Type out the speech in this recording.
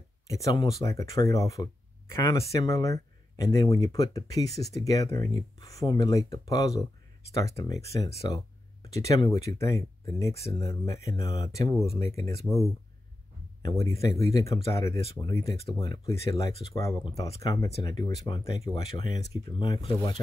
It's almost like a trade-off of kind of similar. And then when you put the pieces together and you formulate the puzzle, it starts to make sense. So, but you tell me what you think. The Knicks and the Timberwolves making this move. And what do you think? Who do you think comes out of this one? Who do you think's the winner? Please hit like, subscribe, welcome thoughts, comments, and I do respond. Thank you. Wash your hands. Keep your mind clear. Watch out.